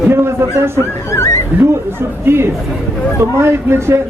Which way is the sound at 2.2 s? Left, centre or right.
Right.